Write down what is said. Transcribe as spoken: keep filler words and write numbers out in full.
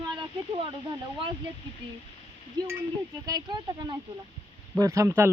मला किती वाढू झालं, वाजलेत किती, जेवून घ्यायचं काय कळतं का नाही तुला? बरं थांब, चाललो.